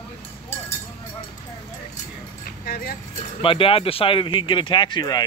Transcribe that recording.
Have you? My dad decided he'd get a taxi ride.